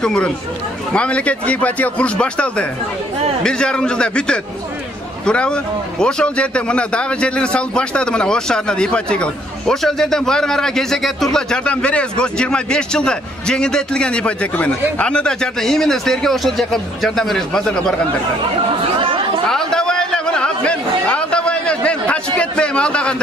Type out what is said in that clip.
Күн мурун мамлекеттик ипотека курулуш башталды. 1,5 жылда бүтөт. Туурабы? Ошол жерде мына дагы жерлерди салып баштады, мына Ош шаарында ипотекалык. Ошол жерден баарыңарга кезекке тургула, жардам беребиз. 25 жылга жеңилдетилген ипотека менен. Аны да жардам, именно силерге ошол жака жардам беребиз, базарга баргандарга. Алдабай эле, мына мен алдабай эмес, мен качып кетпейм алдаганда.